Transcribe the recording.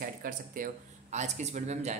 Set कर सकते हो, आज की इस वीडियो में हम जानेंगे।